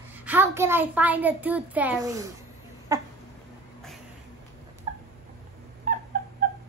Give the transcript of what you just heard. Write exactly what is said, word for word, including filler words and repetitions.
How can I find a tooth fairy?